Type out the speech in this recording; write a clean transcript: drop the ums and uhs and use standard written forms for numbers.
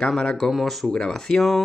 Cámara como su grabación.